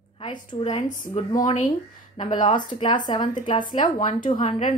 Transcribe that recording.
Hi students, good morning. நம்ம last class 7th கிளாஸில் 1 to 100.